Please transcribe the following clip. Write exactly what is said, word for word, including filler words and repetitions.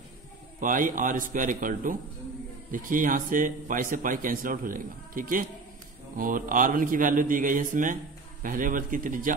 Pi r square equal to, देखिए यहाँ से पाई से pi cancel out हो जाएगा, ठीक है। और आर वन की वैल्यू दी गई है इसमें, पहले वृत्त की त्रिज्या।